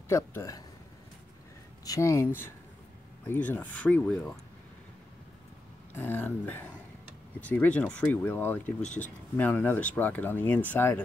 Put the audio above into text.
Up the chains by using a freewheel, and it's the original freewheel. All I did was just mount another sprocket on the inside of